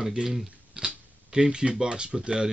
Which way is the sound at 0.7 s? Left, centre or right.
Right.